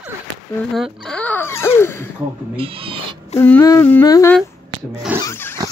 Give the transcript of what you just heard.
It's called gematria. Mama. Semantics.